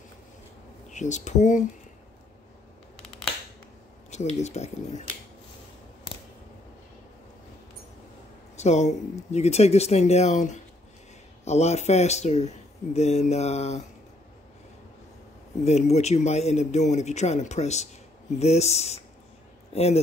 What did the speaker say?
Just pull until it gets back in there. So you can take this thing down a lot faster than what you might end up doing if you're trying to press this and the